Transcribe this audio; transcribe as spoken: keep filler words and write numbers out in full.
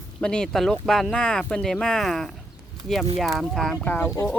บัดนี้ตลกบ้านหน้าเพิ่นได้มา เยี่ยมยามถามข่าวโอ้